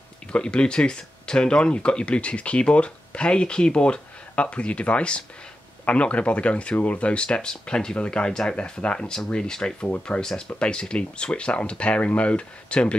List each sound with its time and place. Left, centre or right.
0.3 s speech: left